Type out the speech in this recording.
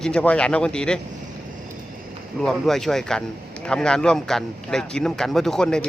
กินเฉพาะอาจารย์นักดนตรีเด้ ร่วมด้วยช่วยกันทำงานร่วมกันได้กินน้ำกันเมื่อทุกคนได้。